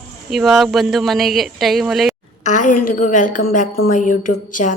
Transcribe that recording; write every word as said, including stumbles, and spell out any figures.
ಇವಾಗ ಬಂದು ಮನೆಗೆ ಟೈಮಲ್ಲೇ. ಹಾಯ್ ಎಲ್ರಿಗೂ, welcome back to my YouTube channel.